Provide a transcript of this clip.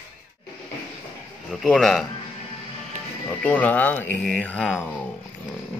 Luto na. Luto na ang ihaw.